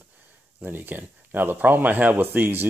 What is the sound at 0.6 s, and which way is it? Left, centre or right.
Speech, right.